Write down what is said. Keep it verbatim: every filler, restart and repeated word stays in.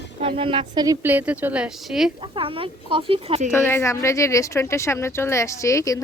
আমরা নার্সারি প্লেতে চলে আসছি। আমরা কফি খাচ্ছি। তো গাইজ, আমরা যে রেস্টুরেন্টের সামনে চলে আসছি, কিন্তু।